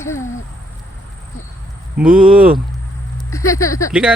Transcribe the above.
Moo! Lika.